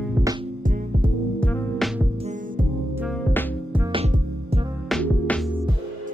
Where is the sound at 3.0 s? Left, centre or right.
Centre.